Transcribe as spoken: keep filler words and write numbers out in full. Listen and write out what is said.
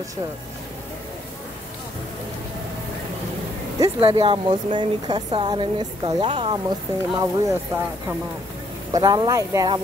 Chucks. This lady almost made me cuss her out in this store. Y'all almost seen my real side come out. But I like that. I